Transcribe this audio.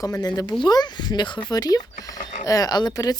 Мене не було, я хворів, але перед